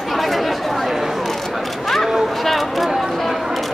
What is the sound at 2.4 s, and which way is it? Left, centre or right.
Speech, centre.